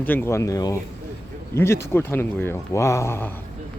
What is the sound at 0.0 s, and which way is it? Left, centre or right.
Speech, centre.